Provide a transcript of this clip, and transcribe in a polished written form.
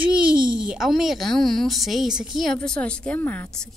De almeirão, não sei. Isso aqui, ó, pessoal, isso aqui é mato. Isso aqui.